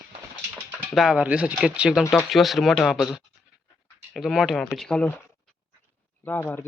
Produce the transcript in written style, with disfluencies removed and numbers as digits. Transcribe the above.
10-12 दिवसाची कच्ची, एकदम टॉपची वासरी, मोठ्या मापाचं, एकदम मोठ्या मापाची कालवड. 10-12.